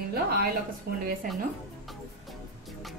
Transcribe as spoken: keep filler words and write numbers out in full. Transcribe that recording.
దీనిలో ఆయిల్ ఒక స్పూన్ వేసాను.